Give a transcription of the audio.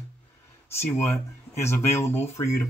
See what is available for you to